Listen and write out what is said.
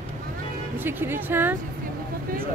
می‌شه کیلو چند؟